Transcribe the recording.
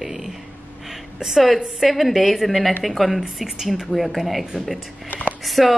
So it's 7 days, and then I think on the 16th we are gonna exhibit. So.